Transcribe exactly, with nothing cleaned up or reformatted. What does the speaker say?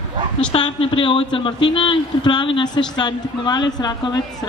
Na štart naj pride Ojcer Martina, pripravi naj se še zadnji tekmovalec Rakovec.